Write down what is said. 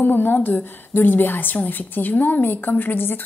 Moment de libération effectivement, mais comme je le disais tout